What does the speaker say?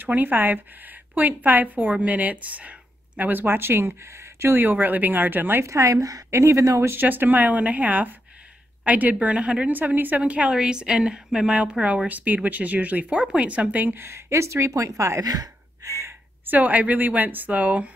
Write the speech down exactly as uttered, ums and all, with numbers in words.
twenty-five point five four minutes. I was watching Julie over at Living Large on Lifetime, and even though it was just a mile and a half, I did burn a hundred seventy-seven calories, and my mile per hour speed, which is usually four point something, is three point five. So I really went slow.